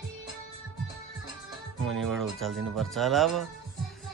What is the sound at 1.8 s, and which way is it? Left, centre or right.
Speech, centre.